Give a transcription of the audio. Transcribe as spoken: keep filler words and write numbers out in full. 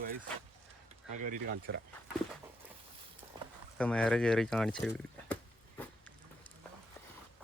ഞാൻ കയറിയിട്ട് കാണിച്ചു തരാം. ഒക്കെ മേറെ കയറി കാണിച്ചു.